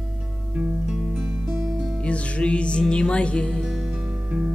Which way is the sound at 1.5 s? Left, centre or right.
Centre.